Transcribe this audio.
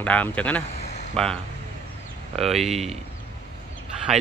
ដើមអញ្ចឹងណាបាទហើយ។